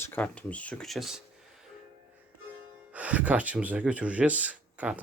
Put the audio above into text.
Kartımızı sökeceğiz. Kartçımıza götüreceğiz.